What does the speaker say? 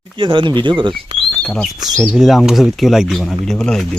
কি সারাদিন ভিডিও করছ? কারণ সেলফি দিলে আঙ্গুল ছবি কেউ লাইক দিব না, ভিডিও গুলো লাইক দিব।